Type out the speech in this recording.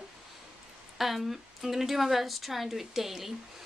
I'm going to do my best to try and do it daily.